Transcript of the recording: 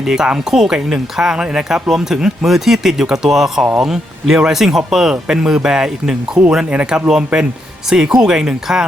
อีก 3 คู่กับอีก 1 ข้างนั่นเองนะครับ รวมถึงมือที่ติดอยู่กับตัวของ Real Rising Hopper เป็นมือแบร์อีก 1 คู่นั่นเองนะครับ รวมเป็น 4 คู่กับอีก 1 ข้าง